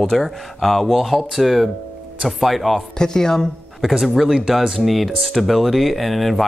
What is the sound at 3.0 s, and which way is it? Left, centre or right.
Speech, centre.